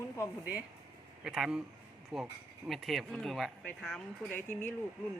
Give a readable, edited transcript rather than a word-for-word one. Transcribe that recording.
พร้อมพุ่นเด้ ไปถามพวกแม่เทพเพิ่นว่า ไปถามผู้ใดที่มีลูกรุ่น